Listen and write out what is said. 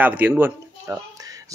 Về tiếng luôn. Đó.